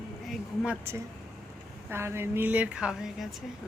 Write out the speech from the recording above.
এই ঘুমাচ্ছে, আর নীলের খাওয়া হয়ে গেছে।